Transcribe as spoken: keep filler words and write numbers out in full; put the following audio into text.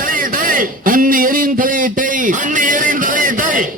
தலையீட்டை அந்நியரின் தலையீட்டை அந்நியரின் தலையீட்டை.